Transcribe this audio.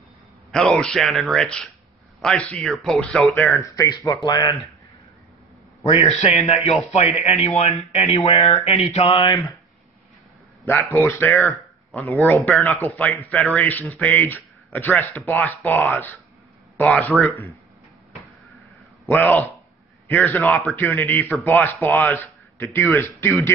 Hello, Shannon Ritch. I see your posts out there in Facebook land where you're saying that you'll fight anyone, anywhere, anytime. That post there on the World Bareknuckle Fighting Federation's page, addressed to Boss Boz, Bas Rutten. Well, here's an opportunity for Boss Boz to do his due